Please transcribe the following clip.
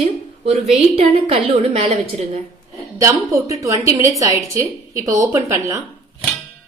ஒரு வெயிட்டான கல் ஒன்று மேலே வச்சிருங்க. தம் போட்டு 20 மினிட்ஸ் ஆயிடுச்சு. இப்போ ஓபன் பண்ணலாம்.